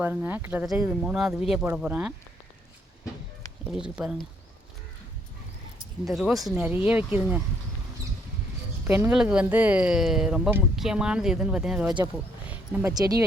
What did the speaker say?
பாருங்கள், கிட்டத்தட்ட இது மூணாவது வீடியோ போட போகிறேன். எப்படி இருக்கு பாருங்கள். இந்த ரோஸ் நிறைய வைக்கிதுங்க. பெண்களுக்கு வந்து ரொம்ப முக்கியமானது எதுன்னு பார்த்தீங்கன்னா ரோஜாப்பூ. நம்ம செடி.